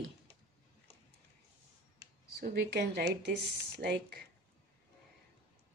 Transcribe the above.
So we can write this like.